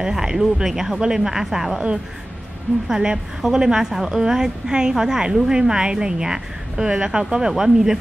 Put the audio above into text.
ถ่ายรูปอะไรเงี้ยเขาก็เลยมาอาสาว่าเออ ฟ้าแลบเขาก็เลยมาอาสาว่าเออให้เขาถ่ายรูปให้ไหมอะไรเงี้ยเออแล้วเขาก็แบบว่ามี